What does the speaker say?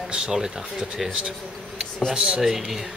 Solid aftertaste. Let's see.